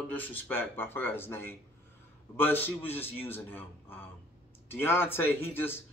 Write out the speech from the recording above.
Disrespect, but I forgot his name. But she was just using him. Deontay, he just